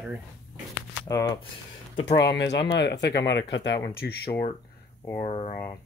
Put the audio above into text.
The problem is I think I might have cut that one too short, or